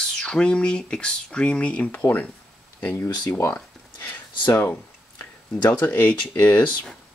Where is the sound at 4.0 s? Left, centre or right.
Left.